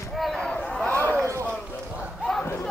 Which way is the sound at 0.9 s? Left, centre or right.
Right.